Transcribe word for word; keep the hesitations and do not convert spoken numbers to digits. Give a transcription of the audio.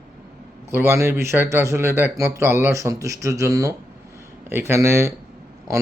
কোরবানির বিষয়টা আসলে এটা একমাত্র আল্লাহর সন্তুষ্টির জন্য। এখানে।